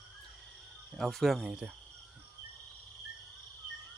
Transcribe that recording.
เอาเฟืองให้เด้อ